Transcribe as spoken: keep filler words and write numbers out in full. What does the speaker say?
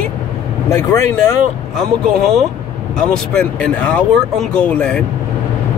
Like right now, I'm gonna go home. I'm gonna spend an hour on Golang.